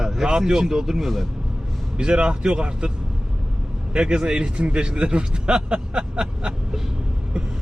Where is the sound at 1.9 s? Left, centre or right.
Right.